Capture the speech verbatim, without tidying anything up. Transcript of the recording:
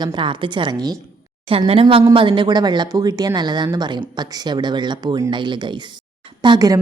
പ്രാർത്ഥിച്ചിറങ്ങി. ചന്ദനം വാങ്ങുമ്പോൾ അതിന്റെ കൂടെ വെള്ളപ്പൂ കിട്ടിയാൽ നല്ലതാന്ന് പറയും. പക്ഷെ അവിടെ വെള്ളപ്പൂ ഉണ്ടായില്ല ഗൈസ്. പകരം.